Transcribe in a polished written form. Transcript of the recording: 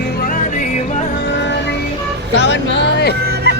Savanbhai.